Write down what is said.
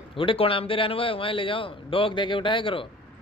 उठे कोणाम दे रहना भाई, वहीं ले जाओ, डॉग देके उठाया करो।